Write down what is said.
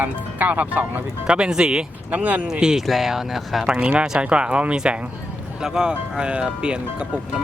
9/2นะพี่ ก็เป็นสี น้ำเงิน อีกแล้วนะครับ ฝั่งนี้น่าใช้กว่าเพราะมีแสง แล้วก็เปลี่ยนกระปุกน้ำ